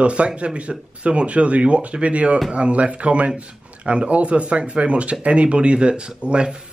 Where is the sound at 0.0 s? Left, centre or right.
Right.